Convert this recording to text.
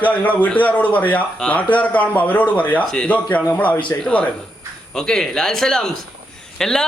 നിങ്ങളെ വീട്ടുകാരോട് പറയാ, നാട്ടുകാരെ കാണുമ്പോൾ അവരോട് പറയാ. ഇതൊക്കെയാണ് നമ്മൾ ആവശ്യമായിട്ട് പറയുന്നത്. ഓക്കെ, ലാൽ സലാം. എല്ലാ.